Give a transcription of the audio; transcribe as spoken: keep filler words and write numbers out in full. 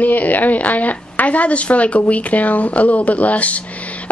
I mean, I, I've had this for like a week now, a little bit less.